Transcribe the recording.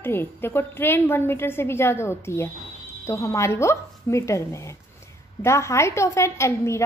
Train, देखो train 1 metre से भी ज़्यादा होती है तो हमारी वो मीटर में है। The height of an almirah.